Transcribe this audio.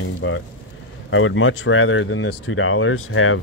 But I would much rather than this $2 have